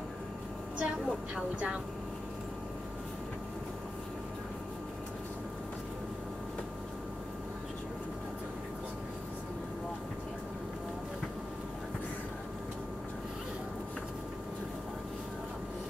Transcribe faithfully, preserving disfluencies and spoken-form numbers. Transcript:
樟木頭站。